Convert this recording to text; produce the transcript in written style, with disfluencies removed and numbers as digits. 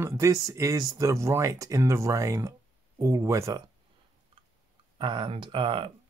This is the Rite in the Rain All Weather, and